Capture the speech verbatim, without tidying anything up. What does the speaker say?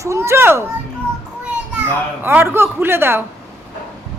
শুনছো? অর্ঘ খুলে দাও।